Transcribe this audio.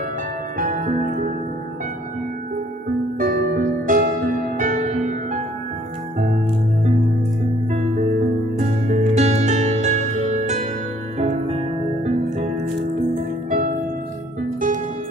(no speech)